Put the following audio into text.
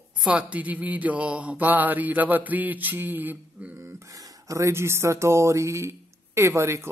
Fatti di video vari, lavatrici, registratori e varie cose.